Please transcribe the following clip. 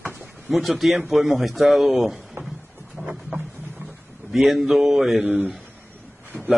Mucho tiempo hemos estado viendo la